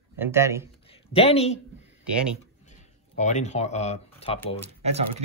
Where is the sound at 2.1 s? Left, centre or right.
Centre.